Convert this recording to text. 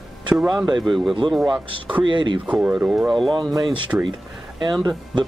To rendezvous with Little Rock's creative corridor along Main Street and the